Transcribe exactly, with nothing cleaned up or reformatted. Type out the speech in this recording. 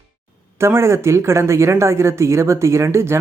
தமிழகத்தில் கடந்த இரண்டாயிரத்து இருபத்தி இரண்டு.